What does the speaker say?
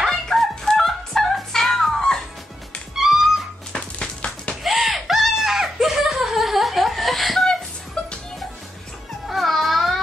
I got Prompto too! It's so cute. Aww.